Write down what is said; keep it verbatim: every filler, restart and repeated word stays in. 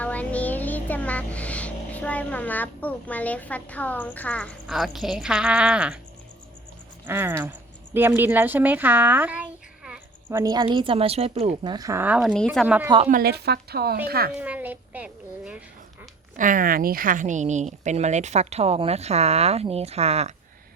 วันนี้ลี่จะมาช่วยหมามาปลูกเมล็ดฟักทองค่ะ โอเคค่ะ อ้าว เตรียมดินแล้วใช่ไหมคะ ใช่ค่ะ วันนี้อลี่จะมาช่วยปลูกนะคะ วันนี้จะมาเพาะเมล็ดฟักทอง เป็น ค่ะ เมล็ดแบบนี้นะคะ อ่า นี่ค่ะ นี่นี่เป็นเมล็ดฟักทองนะคะ นี่ค่ะ